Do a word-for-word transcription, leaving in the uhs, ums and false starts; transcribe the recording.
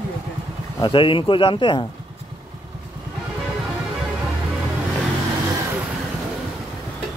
अच्छा, इनको जानते हैं?